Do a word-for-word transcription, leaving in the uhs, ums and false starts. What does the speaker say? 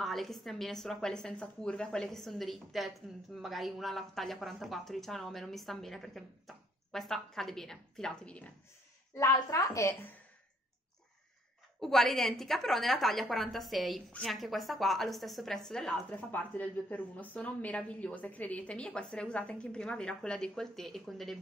Male, che stiano bene solo a quelle senza curve, a quelle che sono dritte, mm, magari una alla taglia quarantaquattro dice: ah no, a me non mi stanno bene perché no, questa cade bene, fidatevi di me. L'altra è uguale identica, però nella taglia quarantasei, e anche questa qua ha lo stesso prezzo dell'altra e fa parte del due per uno. Sono meravigliose, credetemi, e queste le usate anche in primavera con la décolleté e con delle